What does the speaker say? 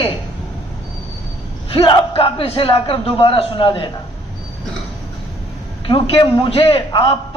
फिर आप कापी से लाकर दोबारा सुना देना, क्योंकि मुझे आप।